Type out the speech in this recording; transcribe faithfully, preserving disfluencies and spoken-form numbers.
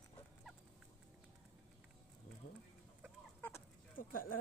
Mhm. Tuka lang.